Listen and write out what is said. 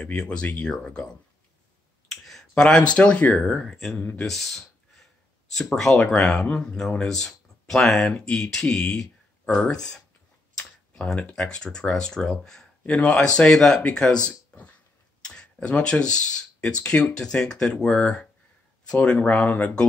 Maybe it was a year ago. But I'm still here in this super hologram known as PlanET, Earth, Planet Extraterrestrial. You know, I say that because as much as it's cute to think that we're floating around on a